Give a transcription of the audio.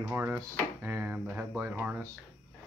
Harness and the headlight harness.